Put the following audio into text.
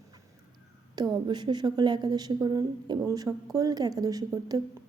তো অবশ্যই সকলে একাদশী করুন এবং সকলকে একাদশী করতে।